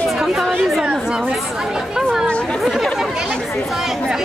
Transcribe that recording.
Jetzt kommt aber die Sonne raus. Hallo.